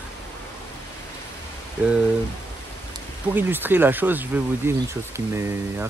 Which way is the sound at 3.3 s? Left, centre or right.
Centre.